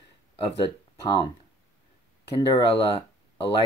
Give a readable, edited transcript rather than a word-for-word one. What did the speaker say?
Of the Pong. Cinderella.